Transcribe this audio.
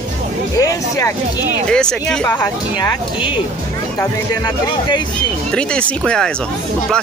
Esse aqui, minha barraquinha aqui, tá vendendo a 35. R$ 35, ó. No